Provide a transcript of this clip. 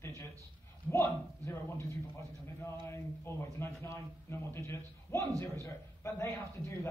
Digits. 1, 0, 1, 2, 3, 4, 5, 6, 7, 8, 9, all the way to 99, no more digits. 1, 0, 0. But they have to do that.